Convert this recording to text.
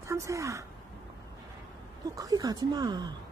참새야, 너 거기 가지 마.